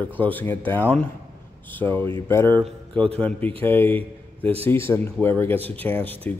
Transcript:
They're closing it down, so you better go to NPK this season, whoever gets a chance to